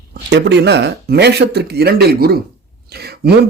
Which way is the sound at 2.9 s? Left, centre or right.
Right.